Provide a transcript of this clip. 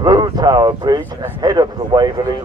Through Tower Bridge, ahead of the Waverley.